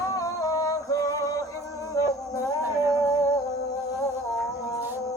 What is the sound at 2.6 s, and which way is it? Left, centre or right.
Music, right.